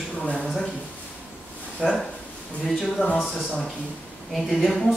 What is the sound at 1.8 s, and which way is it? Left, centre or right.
Speech, left.